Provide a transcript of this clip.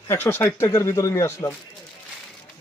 160 টাকার ভিতরে নিয়ে আসলাম।